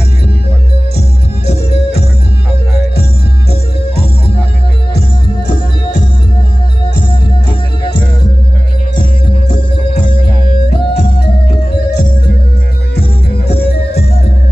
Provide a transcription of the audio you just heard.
ยืนนี่ก่อน เดี๋ยวไปคุกเข่าถ่าย ขอภาพเด็ดๆก่อน ภาพเด็ดๆนะ ลงหน่อยก็ได้ เดี๋ยวคุณแม่ก็ยืนคุณแม่น้ำ